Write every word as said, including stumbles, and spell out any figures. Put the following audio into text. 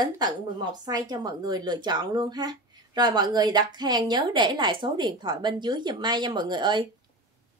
Đến tận mười một size cho mọi người lựa chọn luôn ha. Rồi mọi người đặt hàng nhớ để lại số điện thoại bên dưới giùm Mai nha mọi người ơi.